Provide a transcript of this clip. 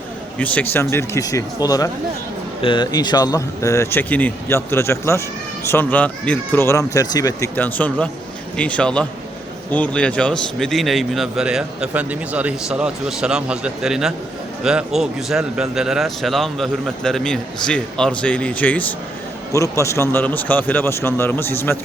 181 kişi olarak inşallah çekini yaptıracaklar. Sonra bir program tertip ettikten sonra inşallah uğurlayacağız Medine-i Münevvere'ye, Efendimiz Aleyhisselatü Vesselam Hazretlerine ve o güzel beldelere selam ve hürmetlerimizi arz eyleyeceğiz. Grup başkanlarımız, kafile başkanlarımız, hizmet